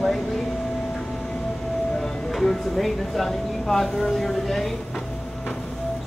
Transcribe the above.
Lately. We're doing some maintenance on the Epoch earlier today.